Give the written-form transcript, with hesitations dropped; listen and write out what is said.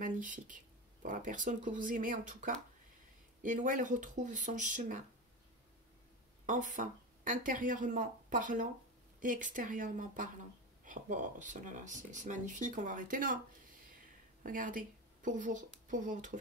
Magnifique. Pour la personne que vous aimez en tout cas. Et elle retrouve son chemin. Enfin, intérieurement parlant et extérieurement parlant. Oh, ça là, c'est magnifique, on va arrêter là. Regardez, pour vous retrouver.